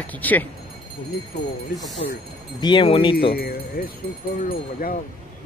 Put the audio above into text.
Quiché. Bonito, bonito pueblo. Bien bonito. Es un pueblo ya.